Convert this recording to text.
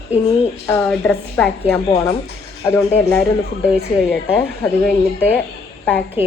ഇനി dress pack ചെയ്യാൻ പോകണം. അതുകൊണ്ട് എല്ലാവരും ഒന്ന് ഫുഡ് കഴിച്ച് കഴിയട്ടെ. അത് കഴിഞ്ഞിട്ട് പാക്ക്.